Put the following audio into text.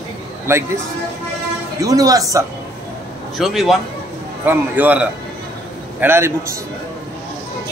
Like this. Universal. Show me one from your Edari books.